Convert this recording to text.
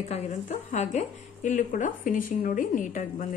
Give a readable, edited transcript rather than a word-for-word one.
ಬೇಕಾಗಿರೋಂಥ ಹಾಗೆ ಇಲ್ಲಿ ಕೂಡ ಫಿನಿಶಿಂಗ್ ನೋಡಿ ನೀಟಾಗಿ ಬಂದಿದೆ.